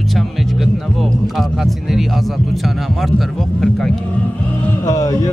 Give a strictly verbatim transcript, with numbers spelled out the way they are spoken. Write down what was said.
Մեջ գտնվող քաղաքացիների ազատության համար տրվող փրկագին։ Եվ